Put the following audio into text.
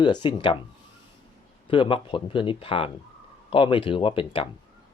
พื่อสิ้นกรรม เพื่อมรรคผลเพื่อนิพพาน ก็ไม่ถือว่าเป็นกรรม